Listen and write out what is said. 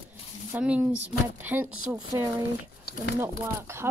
That means my pencil theory will not work.